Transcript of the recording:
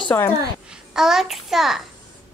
Storm. Alexa.